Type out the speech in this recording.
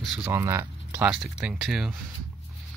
This was on that plastic thing too.